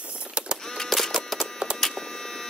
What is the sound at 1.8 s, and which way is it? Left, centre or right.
Mains hum, centre.